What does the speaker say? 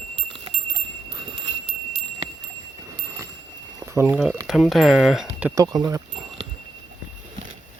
ฝนก็ทำท่าจะตกแล้วครับ